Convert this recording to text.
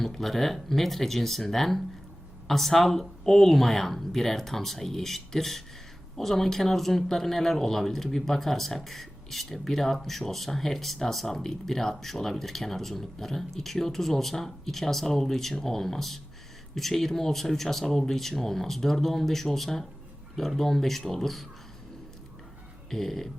Uzunlukları metre cinsinden asal olmayan birer tam sayı eşittir. O zaman kenar uzunlukları neler olabilir? Bir bakarsak işte 1'e 60 olsa her ikisi de asal değil. 1'e 60 olabilir kenar uzunlukları. 2'ye 30 olsa 2 asal olduğu için olmaz. 3'e 20 olsa 3 asal olduğu için olmaz. 4'e 15 olsa 4'e 15 de olur.